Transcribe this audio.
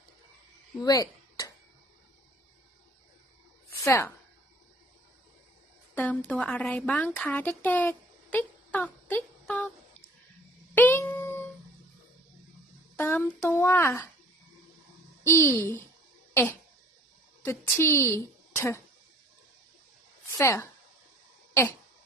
Wet, fell เติมตัวอะไรบ้างคะเด็กๆ ติ๊กตอก ติ๊กตอก ปิ้ง เติมตัว e เอ ตัว t t f e.